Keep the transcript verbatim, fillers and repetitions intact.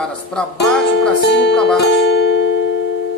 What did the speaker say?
Para baixo, para cima e para baixo.